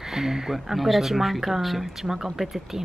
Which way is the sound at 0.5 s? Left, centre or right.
Centre.